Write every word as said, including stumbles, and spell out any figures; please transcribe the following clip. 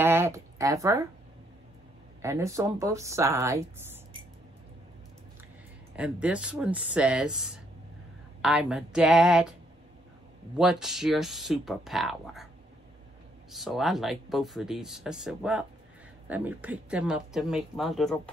Dad Ever. And it's on both sides. And this one says, I'm a dad. What's your superpower? So I like both of these. I said, well, let me pick them up to make my little